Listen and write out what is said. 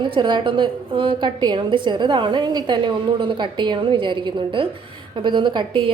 ചെറുതായിട്ടൊന്ന് കട്ട് ചെയ്യണം. ഇത് ചെറുതാണ് എങ്കിൽ തന്നെ ഒന്നുകൂടെ ഒന്ന് കട്ട് ചെയ്യണമെന്ന് വിചാരിക്കുന്നുണ്ട്. അപ്പോൾ ഇതൊന്ന് കട്ട്.